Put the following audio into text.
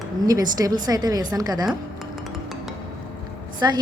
ఇన్ని వెజిటేబుల్స్ అయితే వేసాను కదా. సో.